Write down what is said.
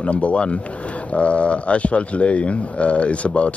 Number one, asphalt laying is about